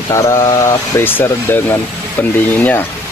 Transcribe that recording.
Antara freezer dengan pendinginnya.